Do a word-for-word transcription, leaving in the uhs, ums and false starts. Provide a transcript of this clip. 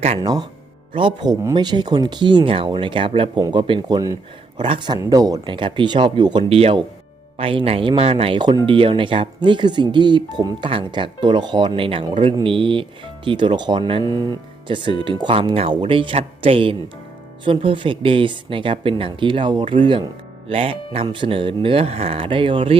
กันเนาะ เพราะผมไม่ใช่คนขี้เหงานะครับ และผมก็เป็นคนรักสันโดษนะครับที่ชอบอยู่คนเดียว ไปไหนมาไหนคนเดียวนะครับ นี่คือสิ่งที่ผมต่างจากตัวละครในหนังเรื่องนี้ ที่ตัวละครนั้นจะสื่อถึงความเหงาได้ชัดเจน ส่วน Perfect Days นะครับเป็นหนังที่เล่าเรื่อง และนำเสนอเนื้อหาได้เรียบ